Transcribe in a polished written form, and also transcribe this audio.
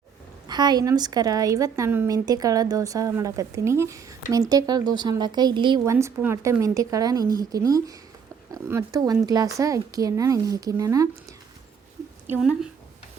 Hi, ನಮಸ್ಕಾರ. ಇವತ್ತು ನಾನು ಮೆಂತ್ಯಕಾಳು ದೋಸೆ ಮಾಡಕತ್ತೀನಿ. ಮೆಂತ್ಯಕಾಳು ದೋಸೆ ಮಾಡಕ್ಕೆ ಇಲ್ಲಿ 1 ಸ್ಪೂನ್ ಅಟ್ಟು ಮೆಂತ್ಯಕಾಳು ನೆನೆ ಹಾಕೀನಿ ಮತ್ತು 1 ಗ್ಲಾಸ ಅಕ್ಕಿಯನ್ನು ನೆನೆ ಹಾಕೀನಿ ನಾನು. ಇವನ್ನ.